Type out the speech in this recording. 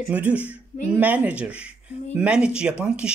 Müdür. Manager. Manage yapan kişi.